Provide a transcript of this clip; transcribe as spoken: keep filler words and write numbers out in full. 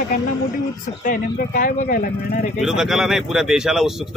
लोकांना मोठी उत्सुकता आहे, नेमकं काय बघायला मिळणार आहे काही? विरोधकाला नाही, पुऱ्या देशाला उत्सुकता.